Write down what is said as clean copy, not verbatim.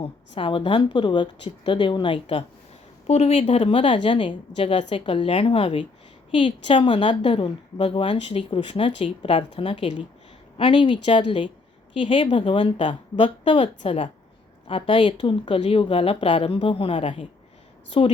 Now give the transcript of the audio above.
सावधानपूर्वक चित्त देऊन ऐका. पूर्वी धर्मराजाने जगाचे कल्याण व्हावे ही इच्छा मनात धरून भगवान श्रीकृष्णाची प्रार्थना केली आणि विचारले की हे भगवंता भक्तवत्सला, आता येथून कलियुगाला प्रारंभ होणार आहे. सूर्य.